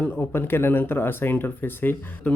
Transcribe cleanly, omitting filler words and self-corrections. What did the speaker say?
Open केल्यानंतर असा interface येईल. तुम्ही.